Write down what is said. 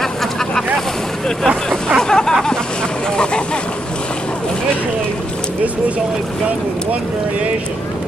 Initially, this was only done with one variation.